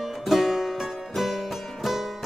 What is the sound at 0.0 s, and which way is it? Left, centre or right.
Music, centre.